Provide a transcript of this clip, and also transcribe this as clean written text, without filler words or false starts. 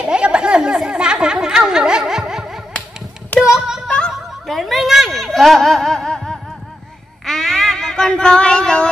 Đấy các bạn ơi, mình sẽ đã có con ong rồi đấy. Được, tốt, đến mới ngay. Vâng. À, có con voi rồi.